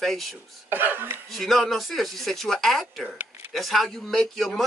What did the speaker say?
Facials. She, no, serious. She said, you an actor. That's how you make your money.